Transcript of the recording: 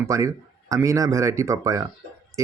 কোম্পানির Amina variety papaya.